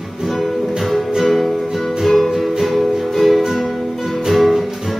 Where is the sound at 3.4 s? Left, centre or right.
Centre.